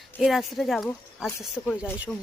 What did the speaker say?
এই রাস্তাটা যাবো, আস্তে আস্তে করে যাই।